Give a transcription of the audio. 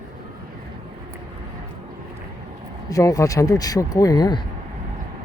Zoo qhov tshav ntuj tsis tshua kub na.